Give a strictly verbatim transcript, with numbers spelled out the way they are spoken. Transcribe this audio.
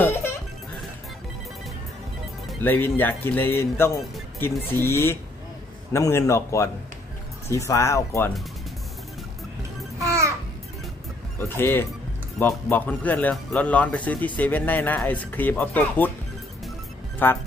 เลวินอยากกินเลวินต้องกินสีน้ำเงินออกก่อน สีฟ้าออกก่อน โอเค บอกบอกเพื่อนๆเลยร้อนๆไปซื้อที่เซเว่นได้นะไอศครีมออโต้พุทฝาก